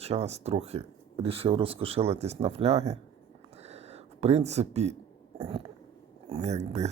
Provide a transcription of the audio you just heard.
Час трохи рішив розкошелитись на фляги. В принципі, якби.